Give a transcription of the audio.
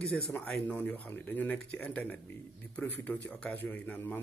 Gisee sama ay noon yoo xam ne dañu nekk ci internet bi di profité ci occasion yi naan Mame.